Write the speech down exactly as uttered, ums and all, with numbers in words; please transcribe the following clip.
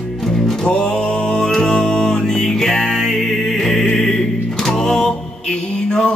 ほろ苦い恋の。